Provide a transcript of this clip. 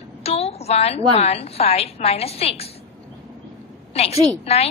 2 1 1 5 minus 6. Next. 3. 9.